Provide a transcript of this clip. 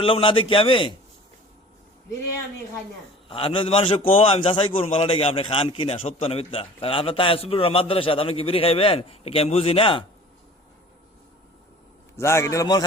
না দেখি আমি। বিরিয়ানি খাই না। আপনি যদি মানুষের আমি যাচাই করুন বালাটাকে আপনি খান কিনা, সত্য না মিথ্যা। কারণ আপনার তাই সুবিধা মাদ্রাসা, আপনি কি বিড়ি খাইবেন? এটা কি আমি বুঝি না? যাক, এটা মন।